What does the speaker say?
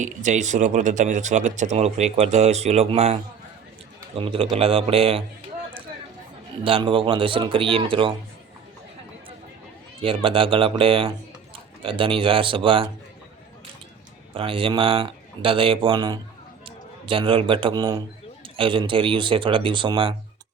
જય સુરપુર દાદા. મિત્રો, સ્વાગત છે તમારું ફરી એકવાર ધ શિવલોકમાં. તો મિત્રો, પહેલાં તો આપણે દાન બાપુના દર્શન કરીએ મિત્રો. ત્યારબાદ આગળ આપણે દાદાની જાહેર સભા, જેમાં દાદાએ પણ જનરલ બેઠકનું આયોજન થઈ રહ્યું છે થોડા દિવસોમાં.